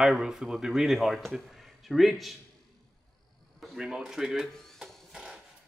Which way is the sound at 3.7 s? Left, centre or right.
Centre.